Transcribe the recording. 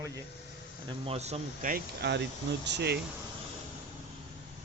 મળીએ. અને મોસમ કંઈક આ રીતનું છે.